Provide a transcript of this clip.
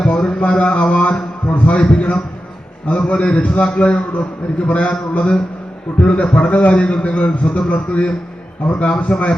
പൗരന്മാരാവാനും പ്രോത്സാഹിപ്പിക്കണം. അതുപോലെ രക്ഷിതാക്കളോടും എനിക്ക് പറയാനുള്ളത്, കുട്ടികളുടെ പഠനകാര്യങ്ങൾ നിങ്ങൾ ശ്രദ്ധ പുലർത്തുകയും അവർക്ക് ആവശ്യമായ